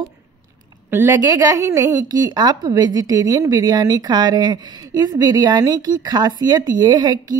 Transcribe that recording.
लगेगा ही नहीं कि आप वेजिटेरियन बिरयानी खा रहे हैं। इस बिरयानी की खासियत ये है कि।